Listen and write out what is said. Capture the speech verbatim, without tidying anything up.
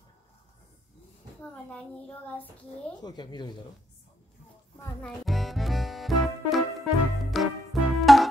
ママ何色が好き？そうきは緑だろ。まあ何。